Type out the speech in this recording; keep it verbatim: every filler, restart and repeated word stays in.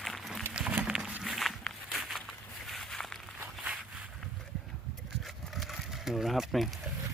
ดูนะครับนี่